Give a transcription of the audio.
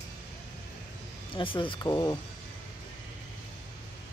This is cool.